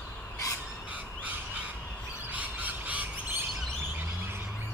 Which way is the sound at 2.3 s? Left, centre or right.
Right.